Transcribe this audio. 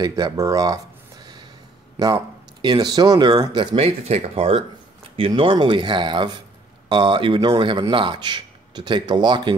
Take that burr off. Now, in a cylinder that's made to take apart, you would normally have a notch to take the locking